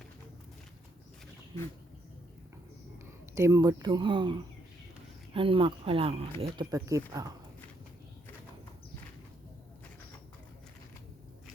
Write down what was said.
เต็มหมดทุกห้อง นั่นหมากฝรั่ง เดี๋ยวจะไปเก็บเอา